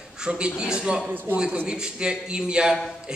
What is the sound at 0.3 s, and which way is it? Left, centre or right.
A man's voice, centre.